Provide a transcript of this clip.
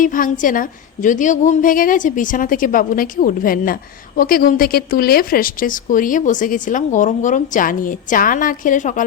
ভাঙছে না, যদিও ঘুম ভেঙে গেছে, বিছানা থেকে বাবু নাকি উঠবেন না। ওকে ঘুম থেকে তুলে ফ্রেশ ট্রেশ করিয়ে বসে গেছিলাম গরম গরম চা নিয়ে। চা না খেলে সকাল।